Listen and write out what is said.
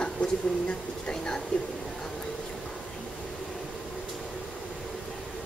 ご自分になっていきたいなっていうふうにお考えでしょうか。